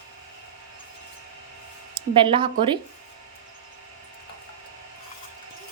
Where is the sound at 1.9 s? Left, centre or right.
Centre.